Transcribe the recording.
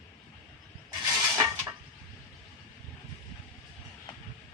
(no speech)